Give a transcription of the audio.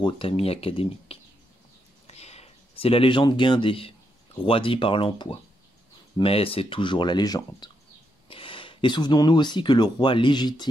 Tamis académique. C'est la légende guindée, roidie par l'emploi. Mais c'est toujours la légende. Et souvenons-nous aussi que le roi légitime